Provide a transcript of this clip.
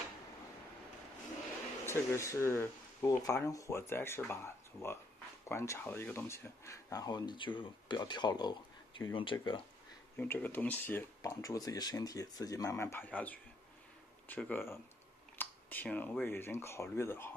这个是如果发生火灾是吧？我观察了一个东西，然后你就不要跳楼，就用这个东西绑住自己身体，自己慢慢爬下去。这个挺为人考虑的哈。